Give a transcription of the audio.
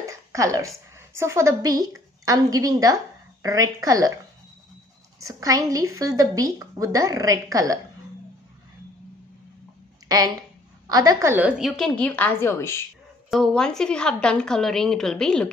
Colors. So for the beak, I'm giving the red color. So kindly fill the beak with the red color. And other colors you can give as your wish. So once if you have done coloring, it will be looking.